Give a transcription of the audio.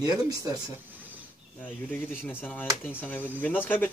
Diyelim istersen. Ya yürü git işine, sen hayatta insan kaybettin. Beni nasıl kaybettin?